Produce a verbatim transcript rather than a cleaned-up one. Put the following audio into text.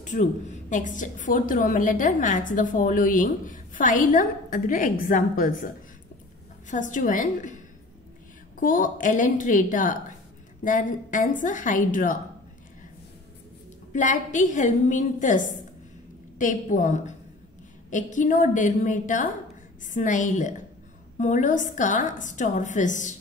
True. Next, fourth Roman letter, match the following. Phylum, அதோட examples. First one, Coelenterata, then answer Hydra. Platyhelminthes, tapeworm. Echinodermata, snail. Mollusca, starfish.